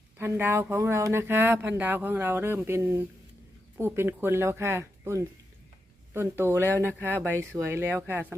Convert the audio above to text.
พันดาวของเรานะคะ พันดาวของเราเริ่มเป็น ผู้เป็นคนแล้วค่ะ ต้นโตแล้วนะคะ ใบสวยแล้วค่ะ